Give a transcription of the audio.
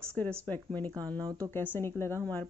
के रिस्पेक्ट में निकालना हो तो कैसे निकलेगा हमारे?